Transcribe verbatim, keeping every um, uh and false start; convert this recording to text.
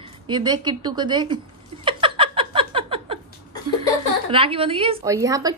ये देख किट्टू को देख, राखी बंध गई। और यहाँ पर।